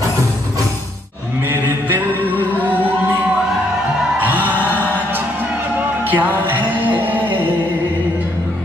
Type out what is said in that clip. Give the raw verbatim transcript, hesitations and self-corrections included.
मेरे दिल में आज क्या है?